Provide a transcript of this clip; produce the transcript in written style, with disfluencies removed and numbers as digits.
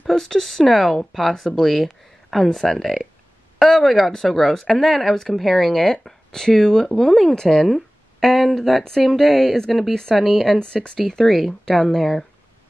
Supposed to snow, possibly, on Sunday. Oh my god, so gross. And then I was comparing it to Wilmington, and that same day is going to be sunny and 63 down there.